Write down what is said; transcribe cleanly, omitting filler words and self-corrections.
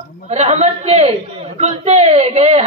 रहमत के खुलते गए।